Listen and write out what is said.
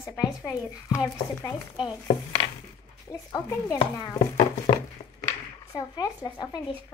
Surprise for you. I have surprise eggs. Let's open them now. So first, let's open this.